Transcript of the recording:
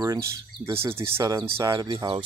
This is the southern side of the house.